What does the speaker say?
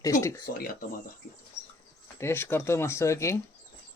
Tasty. Sorry, आता माझा हात. टेस्ट करतोय मस्त की.